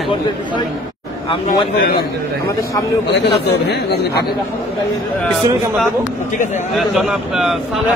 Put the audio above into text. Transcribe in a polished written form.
গর্বের বিষয়। আমরা আমাদের সামনে উপস্থিত আছেন ঠিক আছে জনাব সালেহ।